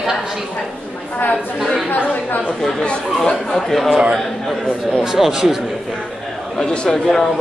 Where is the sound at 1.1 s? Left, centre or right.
Left.